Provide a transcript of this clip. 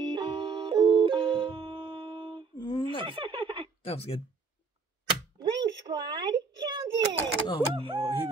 That was good. Link Squad, count in! Oh no, here